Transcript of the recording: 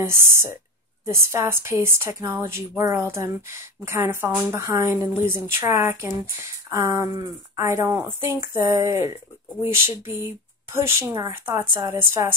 This fast-paced technology world, I'm kind of falling behind and losing track, and I don't think that we should be pushing our thoughts out as fast.